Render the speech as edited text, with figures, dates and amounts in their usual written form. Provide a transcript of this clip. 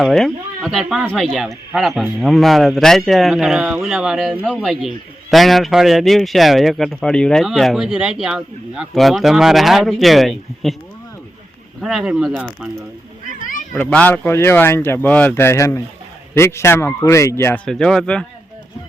આવે એમ? અત્યારે 5 વાગે આવે, 5:30. અમારે તો રાતે અને નકર ઓલા વારે 9 વાગે. 3 અઠવાડિયા દિવસે આવે, એક અઠવાડિયું રાતે આવે. અમારે કોઈ દી રાતે આવતું જ નહીં. આખું તો તમારે સારું કહેવાય. ખરેખર મજા આવે પાણી વાળે. આપણે બાળકો જેવા અહીં બધા છે ને રિક્ષામાં પૂરાઈ ગયા છે, જોવો તો.